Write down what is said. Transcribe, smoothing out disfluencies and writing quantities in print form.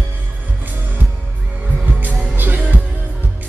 Check.